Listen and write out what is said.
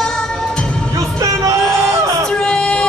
Justyna!